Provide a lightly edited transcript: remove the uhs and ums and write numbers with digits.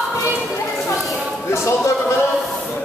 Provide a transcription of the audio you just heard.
Dit salto even.